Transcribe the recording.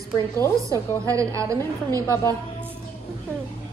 Sprinkles, so go ahead and add them in for me, Bubba.